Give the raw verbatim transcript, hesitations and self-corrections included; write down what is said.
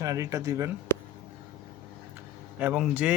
আইডিটা দিবেন এবং যে।